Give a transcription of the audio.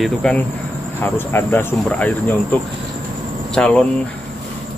Itu kan harus ada sumber airnya untuk calon.